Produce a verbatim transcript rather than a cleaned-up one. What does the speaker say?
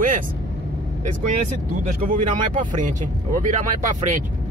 Conhece? Eles conhecem tudo. Acho que eu vou virar mais pra frente, hein? Eu vou virar mais pra frente.